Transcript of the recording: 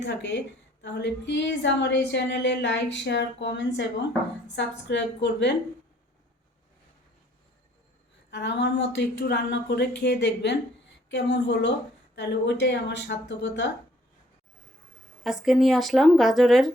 থাকে তাহলে প্লিজ আমার এই চ্যানেলে like, share, comments এবং সাবস্ক্রাইব করবেন। আর আমার মতো একটু রান্না করে খেয়ে দেখবেন কেমন হলো, তাহলে ওইটাই আমার সার্থকতা। আজকে নিয়ে আসলাম গাজরের।